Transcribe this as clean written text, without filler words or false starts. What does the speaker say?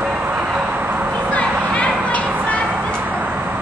He's like halfway the size of this bird.